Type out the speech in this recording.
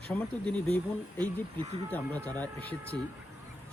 সম্মানিত দিনী ভাই বোন, এই যে পৃথিবীতে আমরা যারা এসেছি,